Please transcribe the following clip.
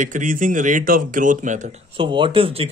Decreasing rate of growth method. So what is